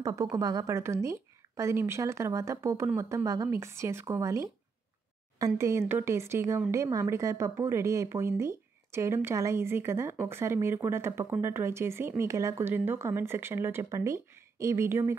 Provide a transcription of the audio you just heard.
పప్పుకు బాగా పడుతుంది. 10 నిమిషాల తర్వాత పోపును మొత్తం బాగా మిక్స్ చేసుకోవాలి. అంతే, ఎంతో టేస్టీగా ఉండే మామిడికాయ పప్పు రెడీ అయిపోయింది. చేయడం చాలా ఈజీ కదా. ఒకసారి మీరు కూడా తప్పకుండా ట్రై చేసి మీకు ఎలా కుదిరిందో కామెంట్ సెక్షన్లో చెప్పండి. ఈ వీడియో మీకు